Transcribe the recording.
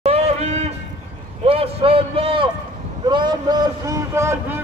Ωσαννά, Γραμμαζίδα.